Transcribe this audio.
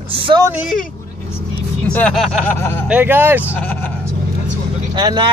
Sony! Hey guys! And